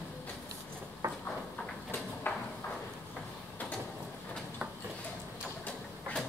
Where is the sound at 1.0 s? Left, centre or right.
Right.